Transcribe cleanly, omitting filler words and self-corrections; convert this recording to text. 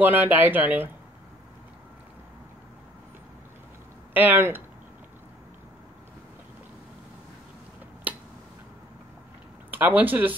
Going on a diet journey. And I went to the